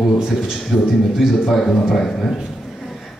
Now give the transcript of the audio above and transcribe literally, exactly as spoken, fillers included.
Се впечатли от името и затова и го направихме.